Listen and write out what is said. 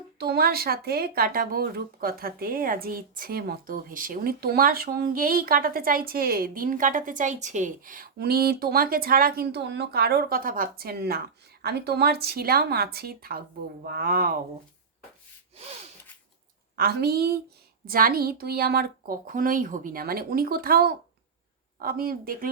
তোমার সাথে কাটাবো রূপকথাতে আজি ইচ্ছে মতো ভেসে। উনি তোমার সঙ্গেই কাটাতে চাইছে, দিন কাটাতে চাইছে। উনি তোমাকে ছাড়া কিন্তু অন্য কারোর কথা ভাবছেন না। আমি তোমার ছিলাম, আছি, থাকবো। ওয়াও। আমি জানি তুই আমার কখনোই হবি না। মানে উনি কোথাও আমি দেখলাম।